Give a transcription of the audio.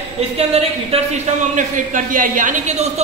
इसके अंदर एक हीटर सिस्टम हमने फिट कर दिया है, यानी कि दोस्तों।